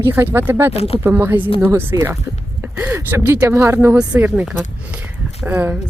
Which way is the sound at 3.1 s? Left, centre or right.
Right.